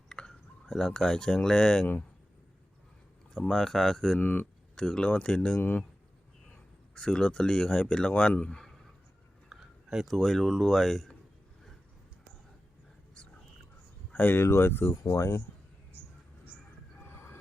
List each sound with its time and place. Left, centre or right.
0.1 s speech: centre
3.3 s speech: centre
4.2 s speech: left
4.7 s speech: centre
9.5 s a sound: centre
10.1 s speech: centre
14.1 s speech: left
14.3 s speech: left
15.0 s speech: left
17.0 s a sound: left